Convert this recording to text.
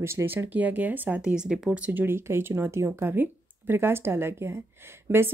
विश्लेषण किया गया है। साथ ही इस रिपोर्ट से जुड़ी कई चुनौतियों का भी प्रकाश डाला गया है। वैसे।